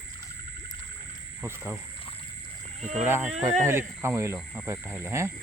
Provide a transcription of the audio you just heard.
ফুচকাও। এটা কয়েকটা হইলে কাম হইলো, আর কয়েকটা হইলে হ্যাঁ।